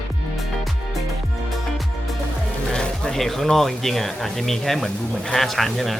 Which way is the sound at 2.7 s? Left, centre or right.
Centre.